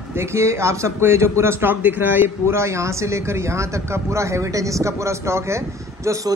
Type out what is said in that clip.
देखिए आप सबको ये जो पूरा स्टॉक दिख रहा है, ये पूरा यहाँ से लेकर यहाँ तक का पूरा हेवी टेनिस का पूरा स्टॉक है जो।